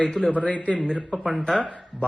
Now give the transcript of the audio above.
రైతులు ఎవరైతే మిరప పంట